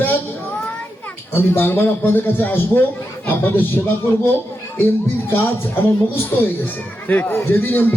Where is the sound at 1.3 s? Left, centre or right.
Left.